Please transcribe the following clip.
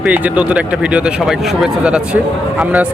পেজের নতুন একটা ভিডিওতে সবাইকে শুভেচ্ছা জানাচ্ছি। আমরা।